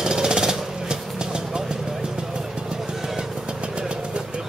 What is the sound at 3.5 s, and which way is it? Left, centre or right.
Vehicle, right.